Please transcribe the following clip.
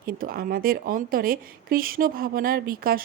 কিন্তু আমাদের অন্তরে কৃষ্ণ ভাবনার বিকাশ।